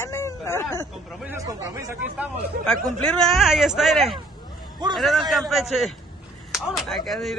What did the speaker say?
Compromiso es compromiso, aquí estamos. Para cumplir, ¿verdad? Ahí está, mire. Era don Campeche. Acá, mire.